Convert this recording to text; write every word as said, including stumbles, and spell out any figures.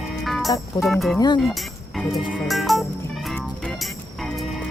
딱 그 정도면 되겠어요, 우리 쥐한테.